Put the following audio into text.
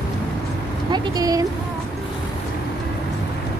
Hi, Tikin!